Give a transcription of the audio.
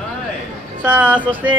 さあ、そして。